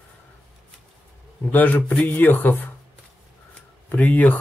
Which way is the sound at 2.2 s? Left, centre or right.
Left.